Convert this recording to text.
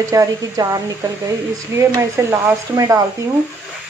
बेचारी की जान निकल गई, इसलिए मैं इसे लास्ट में डालती हूँ।